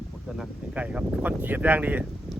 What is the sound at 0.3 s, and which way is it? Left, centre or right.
Speech, centre.